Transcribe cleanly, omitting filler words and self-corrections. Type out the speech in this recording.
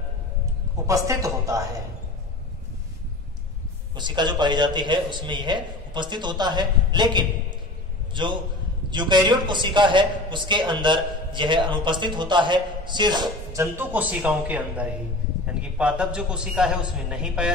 उपस्थित होता है। कोशिका जो पाई जाती है उसमें यह उपस्थित होता है, लेकिन जो यूकैरियोट कोशिका है उसके अंदर यह अनुपस्थित होता है, सिर्फ जंतु कोशिकाओं के अंदर ही, यानी कि पादप जो कोशिका है उसमें नहीं पाया।